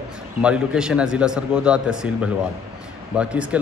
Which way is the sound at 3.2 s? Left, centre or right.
Centre.